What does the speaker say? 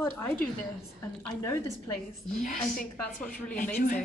I do this and I know this place. Yes. I think that's what's really amazing.